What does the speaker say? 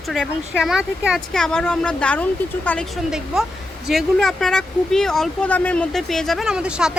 এবং শ্যামা থেকে আজকে আবারও আমরা দারুণ কিছু কালেকশন দেখব, যেগুলো আপনারা খুবই অল্প দামের মধ্যে পেয়ে যাবেন। আমাদের সাথে।